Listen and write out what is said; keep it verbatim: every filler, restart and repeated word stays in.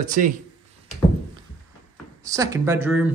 Second bedroom.